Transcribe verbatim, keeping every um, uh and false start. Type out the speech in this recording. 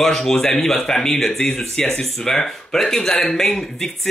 Vos amis, votre famille le disent aussi assez souvent. Peut-être que vous allez être même victime.